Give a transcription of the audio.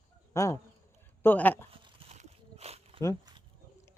হ্যাঁ, তো হুম।